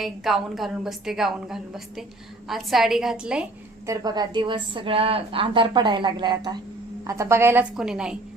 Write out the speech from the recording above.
गाऊन घालून बसते, गाऊन घालून बसते. आज साडी घातलंय तर बघा दिवस सगळा अंधार पडायला लागलाय आता. आता बघायलाच कोणी नाही.